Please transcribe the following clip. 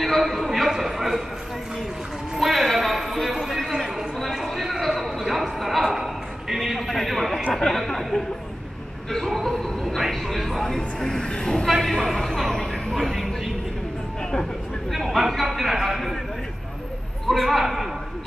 られたことをやったらそれです。親や学校で教えられた、大人に教えられたことをやったら NHK では変人だった。で、その時と今回一緒ですわ。国会議員は立花を見て、これは変人。でも間違ってないはずです。それは。